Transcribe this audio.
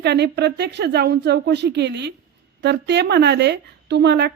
ठिकाणी प्रत्यक्ष जाऊन चौकशी केली तर ते म्हणाले, तुम्हाला.